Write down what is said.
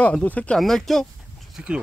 야, 너 새끼 안 날겨? 저 새끼.